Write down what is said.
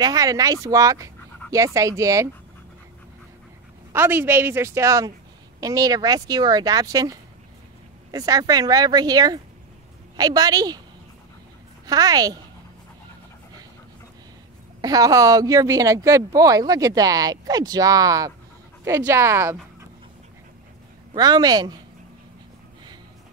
I had a nice walk. Yes, I did. All these babies are still in need of rescue or adoption. This is our friend Rover here. Hey, buddy. Hi. Oh, you're being a good boy. Look at that. Good job. Good job. Roman.